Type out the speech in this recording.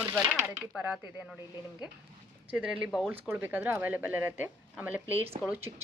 ನೋಡಿದ್ವಲ್ಲ, ಆ ರೀತಿ ಪರಾತ್ ಇದೆ ನೋಡಿ ಇಲ್ಲಿ ನಿಮಗೆ. ಸೊ ಇದರಲ್ಲಿ ಬೌಲ್ಸ್ಗಳು ಬೇಕಾದರೂ ಅವೈಲೇಬಲ್ ಇರುತ್ತೆ. ಆಮೇಲೆ ಪ್ಲೇಟ್ಸ್ಗಳು ಚಿಕ್ಕ.